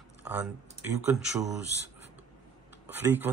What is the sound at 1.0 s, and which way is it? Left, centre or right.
Speech, centre.